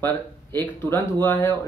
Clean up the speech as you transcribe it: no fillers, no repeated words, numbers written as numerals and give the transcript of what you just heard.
पर एक तुरंत हुआ है और।